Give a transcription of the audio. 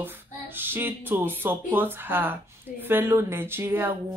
She to support her fellow Nigerian.